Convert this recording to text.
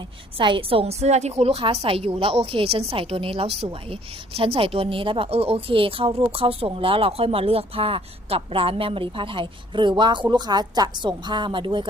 ใส่ส่งเสื้อที่คุณลูกค้าใส่อยู่แล้วโอเค ฉันใส่ตัวนี้แล้วสวย ฉันใส่ตัวนี้แล้วแบบเออโอเค เข้ารูปเข้าทรงแล้วเราค่อยมาเลือกผ้ากับร้านแม่มะลิผ้าไทย หรือว่าคุณลูกค้าจะส่งผ้ามาด้วยก็